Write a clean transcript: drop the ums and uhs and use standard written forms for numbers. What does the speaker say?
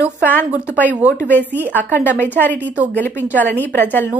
fan గుర్తుపై vote వేసి అఖండ మెజారిటీతో గెలిపించాలని ప్రజలను